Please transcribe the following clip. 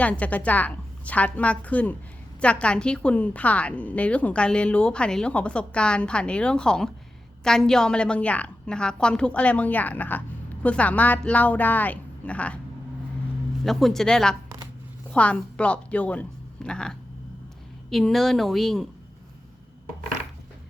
อย่างจะกระจ่างชัดมากขึ้น จากการที่คุณผ่านในเรื่องของการเรียนรู้ ผ่านในเรื่องของประสบการณ์ ผ่านในเรื่องของ การยอมอะไรบางอย่างนะคะ ความทุกข์อะไรบางอย่างนะคะ คุณสามารถเล่าได้นะคะ แล้วคุณจะได้รับ ความปลอบโยนนะคะ inner knowing.